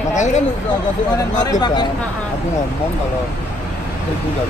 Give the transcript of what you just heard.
Makanya kan kasih alternatif kan. Aku ngomong kalau 1000.